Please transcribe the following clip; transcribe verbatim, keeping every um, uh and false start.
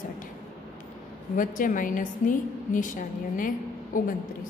વચ્ચે માઇનસની નિશાની અને ઓગણત્રીસ.